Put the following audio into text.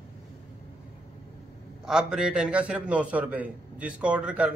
अब रेट है इनका सिर्फ 900 रुपये। जिसको ऑर्डर करना।